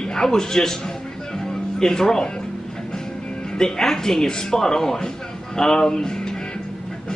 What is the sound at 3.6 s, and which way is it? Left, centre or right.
Speech, centre.